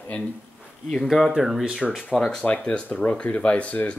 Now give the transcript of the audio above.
And you can go out there and research products like this, the Roku devices.